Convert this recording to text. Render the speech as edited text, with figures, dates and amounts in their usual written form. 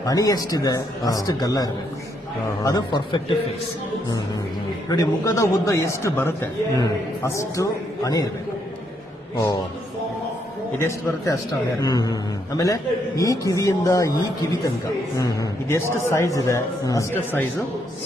ಹಣೆ ಎಷ್ಟಿದೆ ಅಷ್ಟು ಗಲ್ಲ ಇರಬೇಕು. ಅದು ಪರ್ಫೆಕ್ಟ್ ಫೇಸ್. ನೋಡಿ, ಮುಖದ ಉದ್ದ ಎಷ್ಟು ಬರುತ್ತೆ ಅಷ್ಟು ಹಣೆ ಇರಬೇಕು. ಇದೆಷ್ಟು ಬರುತ್ತೆ ಅಷ್ಟು ಹಣೆ ಇರ್ಬೇಕು. ಹ್ಮ್ ಹ್ಮ್ ಹ್ಮ್ ಆಮೇಲೆ ಈ ಕಿವಿಯಿಂದ ಈ ಕಿವಿ ತನಕ ಹ್ಮ್ ಹ್ಮ್ ಇದೆಷ್ಟು ಸೈಜ್ ಇದೆ ಅಷ್ಟು ಸೈಜ್.